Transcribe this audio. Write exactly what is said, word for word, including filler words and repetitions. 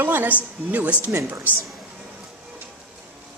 Carolina's newest members.